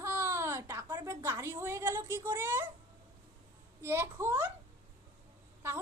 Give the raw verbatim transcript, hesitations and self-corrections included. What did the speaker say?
হ্যাঁ, টাকার ব্যাগ গাড়ি হয়ে গেল কি করে এখন?